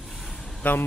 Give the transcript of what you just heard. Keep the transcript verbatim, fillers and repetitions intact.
段。